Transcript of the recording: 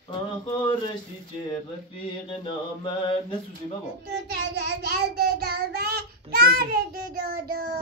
آخرشتی چه رفیق نامرد. نسوزی بابا.